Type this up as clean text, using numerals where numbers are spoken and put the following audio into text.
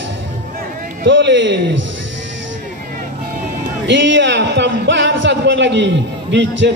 Tulis. Iya, tambahan 1 poin lagi di.